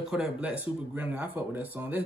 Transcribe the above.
Kodak Black Super Gremlin. I fuck with that song.